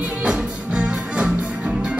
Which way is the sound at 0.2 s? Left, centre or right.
Centre.